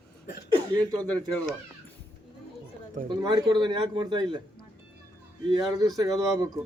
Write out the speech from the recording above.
ಏನು ತೊಂದರೆ ಅಂತ ಹೇಳುವ ಒಂದು ಮಾಡಿಕೊಡೋದನ್ನ ಯಾಕೆ ಮಾಡ್ತಾ ಇಲ್ಲ? ಈ 2 ದಿವಸದಾಗ ಅದು ಆಗ್ಬೇಕು.